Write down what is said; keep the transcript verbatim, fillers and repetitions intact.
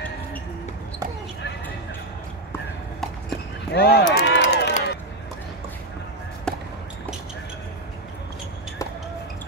Oh.